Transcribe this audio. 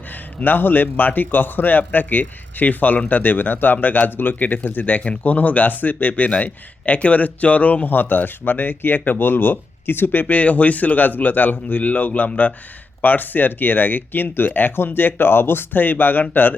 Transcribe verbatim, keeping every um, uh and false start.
না হলে মাটি কখনোই আপনাকে সেই ফলনটা দেবে না। তো আমরা গাছগুলো কেটে ফেলছি, দেখেন কোনো গাছে পেঁপে নাই, একেবারে চরম হতাশ, মানে কি একটা বলবো। কিছু পেঁপে হয়েছিল গাছগুলোতে আলহামদুলিল্লাহ, ওগুলো আমরা পারছি আর কি এর আগে, কিন্তু এখন যে একটা অবস্থা এই বাগানটার।